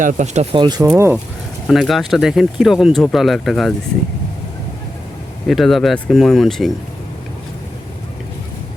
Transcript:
4-5টা ফল সহ, মানে গাছটা দেখেন কীরকম ঝোপড়ালো একটা গাছ দিছে। এটা যাবে আজকে ময়মনসিংহ।